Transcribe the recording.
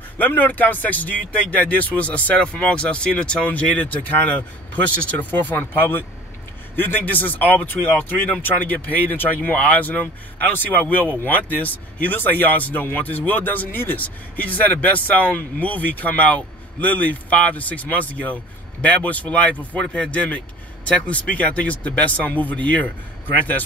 Let me know in the comment section, do you think that this was a setup from August Alsina telling Jada to kind of push this to the forefront of the public? Do you think this is all between all three of them trying to get paid and trying to get more eyes on them? I don't see why Will would want this. He looks like he honestly don't want this. Will doesn't need this. He just had a best-selling movie come out literally 5 to 6 months ago, Bad Boys for Life, before the pandemic. Technically speaking, I think it's the best-selling movie of the year. Granted, that's